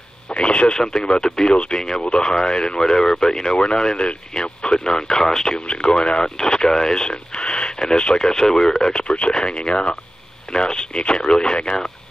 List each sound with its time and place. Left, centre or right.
0.4 s speech: left
0.7 s speech: left
3.5 s speech: left
5.7 s speech: left
8.2 s speech: left